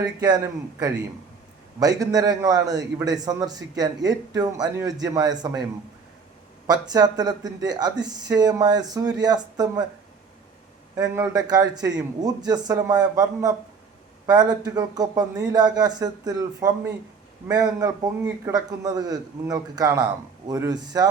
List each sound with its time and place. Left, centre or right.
0.0 s speech: centre
6.7 s speech: centre
10.9 s speech: centre